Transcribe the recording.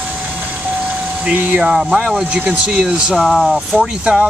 The mileage you can see is 40,000.